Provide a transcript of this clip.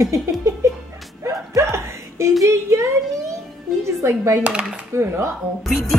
Is it yummy? You just like biting on the spoon. Uh-oh.